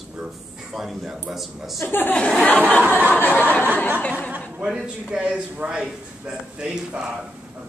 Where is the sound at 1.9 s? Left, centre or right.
Left.